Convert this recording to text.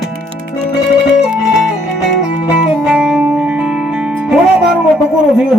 11:45 નો ટકોરો થયો.